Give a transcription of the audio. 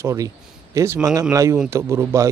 Sorry. Ya, semangat Melayu untuk berubah.